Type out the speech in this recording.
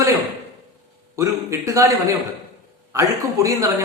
വലയുണ്ട്, ഒരു എട്ടുകാലി വലയുണ്ട്. അഴുക്കും പൊടിയും നിറഞ്ഞ.